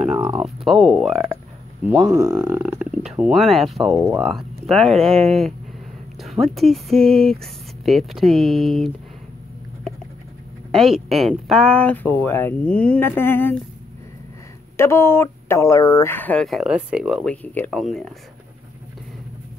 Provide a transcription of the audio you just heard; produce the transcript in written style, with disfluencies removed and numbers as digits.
Off 4, 1, 24, 30, 26, 15, 8, and 5 for nothing. Double dollar. Okay, let's see what we can get on this.